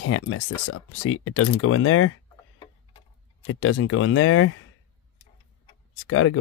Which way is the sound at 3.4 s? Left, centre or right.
Left.